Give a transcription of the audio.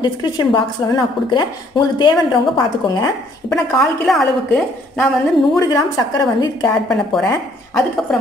Description பாக்ஸில் வந்து நான் கொடுக்குறேன். உங்களுக்கு தேவைன்றவங்க பார்த்துக்கோங்க. இப்போ நான் 1/4 கிலோ அளவுக்கு நான் வந்து 100 கிராம் சர்க்கரை வந்து இதுக்கு ஆட் பண்ண போகிறேன். அதுக்கப்புறம்.